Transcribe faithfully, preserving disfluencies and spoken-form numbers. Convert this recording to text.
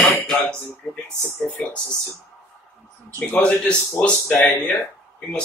of drugs including ciprofloxacin. Because it is post-diarrhea, you must